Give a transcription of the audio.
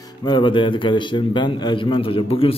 Merhaba değerli kardeşlerim, ben Ercüment Hoca. Bugün